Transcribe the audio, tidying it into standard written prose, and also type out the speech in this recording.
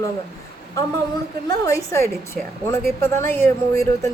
சொல்லுவாங்க, ஆமாம் உனக்கு என்ன வயசாயிடுச்சு, உனக்கு இப்போ தானே 25.